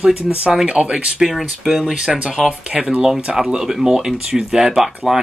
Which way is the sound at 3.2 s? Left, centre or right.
Centre.